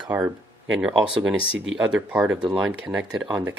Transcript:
carb. And you're also going to see the other part of the line connected on the